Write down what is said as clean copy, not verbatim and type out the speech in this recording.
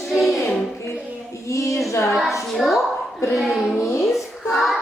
Їжачок приніс.